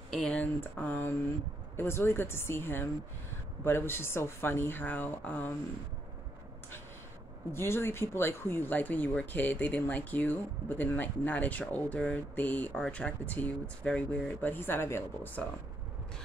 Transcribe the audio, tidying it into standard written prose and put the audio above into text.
And it was really good to see him, but it was just so funny how usually people like who you liked when you were a kid, they didn't like you, but then like now that you're older, they are attracted to you. It's very weird, but he's not available, so.